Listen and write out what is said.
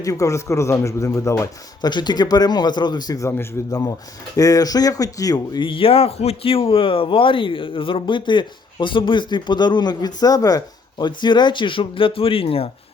Дівка вже скоро заміж будемо видавати. Так що тільки перемога, зразу всіх заміж віддамо. Що я хотів? Я хотів Варі зробити особистий подарунок від себе. Оці речі, щоб для творіння.